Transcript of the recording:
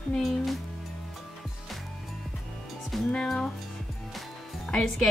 His mouth. I just